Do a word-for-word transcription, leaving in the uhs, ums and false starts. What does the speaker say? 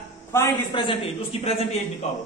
Find his present age, उसकी present as निकालो।